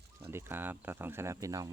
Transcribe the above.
สวัสดีครับตาทอง Channel พี่น้อง